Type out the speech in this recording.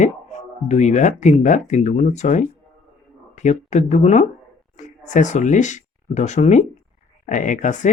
দুইবার তিনবার, 3 দুগুণ 6, 73 দুগুণ 46.1 আছে।